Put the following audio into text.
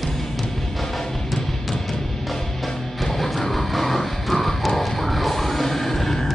(no speech)